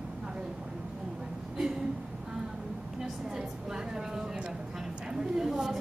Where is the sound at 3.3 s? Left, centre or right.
Centre.